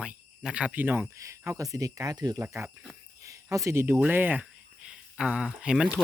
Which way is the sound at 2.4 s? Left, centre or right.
Right.